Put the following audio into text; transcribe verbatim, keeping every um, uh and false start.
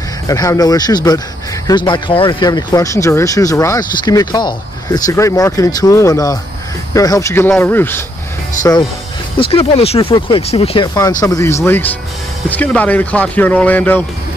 and have no issues, but here's my card. If you have any questions or issues arise, just give me a call. It's a great marketing tool, and uh, you know, it helps you get a lot of roofs. So let's get up on this roof real quick, see if we can't find some of these leaks. It's getting about eight o'clock here in Orlando.